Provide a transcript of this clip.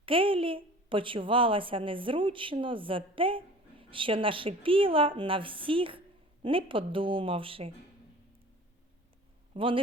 Келі почувалася незручно за те, що нашипіла на всіх, не подумавши. Вони